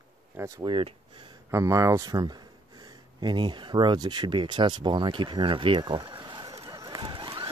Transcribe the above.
That's weird. I'm miles from any roads that should be accessible, and I keep hearing a vehicle.